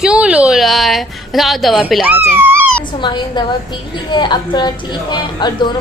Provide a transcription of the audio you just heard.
क्यों रो रहा है? अच्छा दवा पिलाते हैं। हुमायूं दवा पी ली है, अब थोड़ा ठीक है और दोनों।